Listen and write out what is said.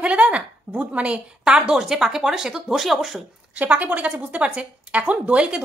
ফেলে দেয় না, মানে তার দোষ, যে পাকে পড়ে সে তো দোষী অবশ্যই, সে পাকে পড়ে গেছে বুঝতে পারছে। এখন দোয়েলকে।